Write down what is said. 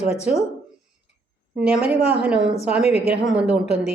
నెమలి వాహనం స్వామి విగ్రహం ముందు ఉంటుంది.